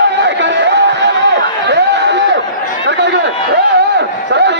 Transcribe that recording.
सरकार इकडे. सरकार.